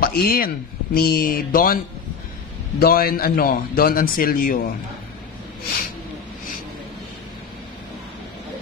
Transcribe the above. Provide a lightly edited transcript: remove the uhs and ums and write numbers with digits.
Lupain ni Don Ancilio.